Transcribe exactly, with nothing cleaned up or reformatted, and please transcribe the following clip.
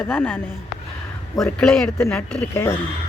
தான் நான் ஒரு கிளை எடுத்து நட்டிருக்கேன்.